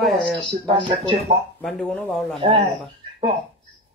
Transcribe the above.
Ce qui se passe actuellement. Bandeko no baolanda, loba. Bon.